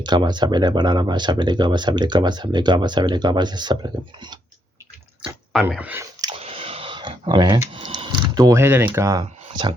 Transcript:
가바 사베레 바라라바 사베레 가바 사베레 가바 사베레 가바 사베레 가바 사베레. 아멘. 아멘. 또 해야 되니까.